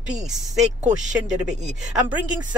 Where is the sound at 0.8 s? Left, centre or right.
Right.